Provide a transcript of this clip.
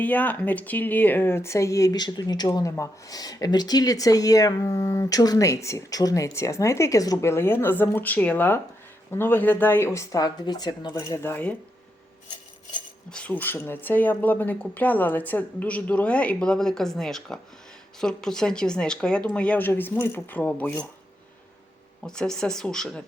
Міртіллі це є, більше тут нічого нема. Міртіллі це є чорниці. Чорниці. А знаєте, як я зробила? Я замочила, воно виглядає ось так. Дивіться, як воно виглядає. Сушене. Це я була би не купляла, але це дуже дороге і була велика знижка. 40% знижка. Я думаю, я вже візьму і попробую. Оце все сушене.